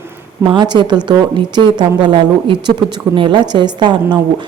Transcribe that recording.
మా చేతులతో నిశ్చయ తాంబూలాలు ఇచ్చిపుచ్చుకునేలా చేస్తా అన్నావు.